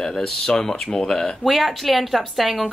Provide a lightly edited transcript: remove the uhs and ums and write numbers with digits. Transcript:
There's so much more there. We actually ended up staying on